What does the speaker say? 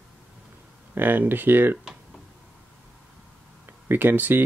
And here we can see